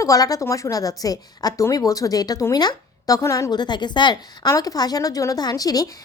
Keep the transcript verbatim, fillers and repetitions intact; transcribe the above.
গলাটা তোমার শোনা যাচ্ছে, আর তুমি বলছো যে এটা তুমি না। তখন অয়ন বলতে থাকে, স্যার, আমাকে ফাঁসানোর জন্য ধানসিঁড়ি।